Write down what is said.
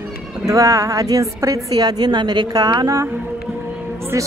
Два, один сприц и один американо.